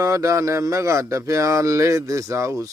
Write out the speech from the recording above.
ဓနဲ့ မဂ္ဂတစ်ဖြာလေးသစ္စာဟု